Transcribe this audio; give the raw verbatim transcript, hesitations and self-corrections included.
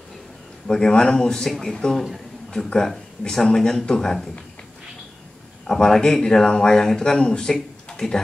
Bagaimana musik itu juga bisa menyentuh hati. Apalagi di dalam wayang itu kan musik tidak.